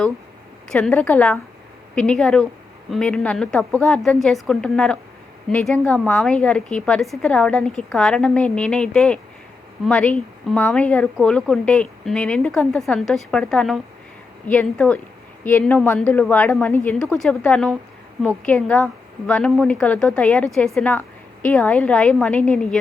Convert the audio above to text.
చంద్రకళ పిన్నిగారు, మీరు నన్ను తప్పుగా అర్థం చేసుకుంటున్నారు. నిజంగా మామయ్య గారికి పరిస్థితి రావడానికి కారణమే నేనైతే మరి మామయ్య గారు కోలుకుంటే నేనెందుకంత సంతోషపడతాను? ఎన్నో మందులు వాడమని ఎందుకు చెబుతాను? ముఖ్యంగా వనమూలికలతో తయారు చేసిన ఈ ఆయిల్ రాయమని నేను.